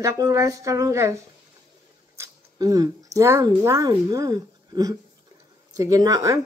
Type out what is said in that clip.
Akong rice karon, guys. Yum, yum. Sige na eh.